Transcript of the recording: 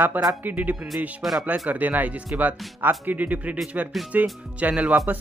यहाँ पर आपकी DD free dish पर अप्लाई कर देना है, जिसके बाद आपकी DD free dish पर फिर से चैनल वापस।